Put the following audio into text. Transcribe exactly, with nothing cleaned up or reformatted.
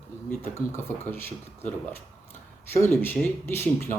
Bir takım kafa karışıklıkları var. Şöyle bir şey, diş implant.